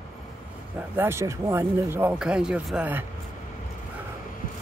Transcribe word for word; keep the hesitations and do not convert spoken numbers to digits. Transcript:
That, that's just one. There's all kinds of uh,